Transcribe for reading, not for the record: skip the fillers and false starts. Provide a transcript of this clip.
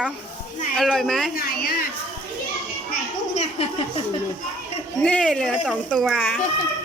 อร่อยไหม ไหนอ่ะ ไหนกุ้งอ่ะ นี่เหลือสองตัว